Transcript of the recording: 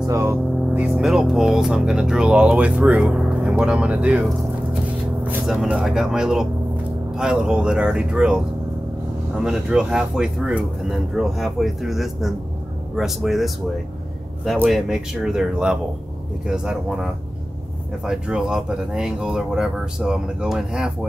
So these middle poles I'm going to drill all the way through, and what I'm going to do is I got my little pilot hole that I already drilled. I'm going to drill halfway through and then drill halfway through this, then the rest of the way this way. That way it makes sure they're level, because I don't want to, if I drill up at an angle or whatever, so I'm going to go in halfway.